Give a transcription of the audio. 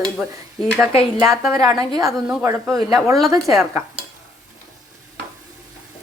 ഇതൊക്കെ ഇല്ലാത്തവരാണെങ്കിൽ അതൊന്നും കുഴപ്പമില്ല, ഉള്ളത് ചേർക്കാം.